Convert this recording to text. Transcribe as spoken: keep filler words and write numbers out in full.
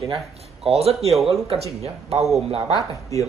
Tiếng Anh. Có rất nhiều các nút căn chỉnh nhé, bao gồm là bass này, tiếng.